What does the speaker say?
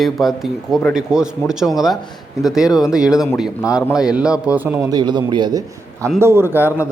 பார்த்தீங்க, cooperative course முடித்தவங்க தான் இந்த தேர்வை வந்து எழுத முடியும். நார்மலாக எல்லா பர்சனும் வந்து எழுத முடியாது. அந்த ஒரு காரணத்தை.